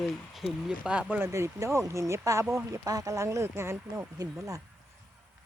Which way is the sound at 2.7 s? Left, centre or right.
Right.